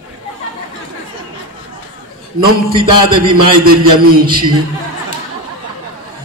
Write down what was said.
Non fidatevi mai degli amici.